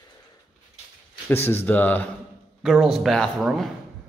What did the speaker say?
This is the girls' bathroom.